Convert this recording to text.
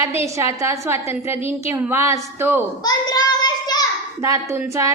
देशाचा स्वातंत्र्य दिन केव्हा असतो? 15 ऑगस्ट. धातूंचा.